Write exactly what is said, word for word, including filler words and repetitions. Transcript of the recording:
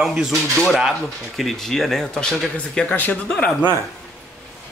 Um bizu no Dourado aquele dia, né? Eu tô achando que essa aqui é a caixinha do Dourado, não é?